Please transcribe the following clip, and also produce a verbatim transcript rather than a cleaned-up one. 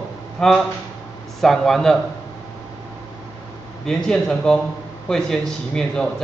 它闪完了，连线成功，会先熄灭之后。